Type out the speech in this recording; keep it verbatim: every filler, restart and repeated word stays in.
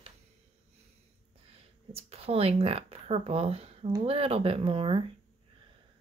It's pulling that purple a little bit more.